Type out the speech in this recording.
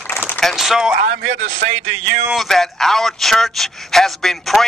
And so I'm here to say to you that our church has been praying.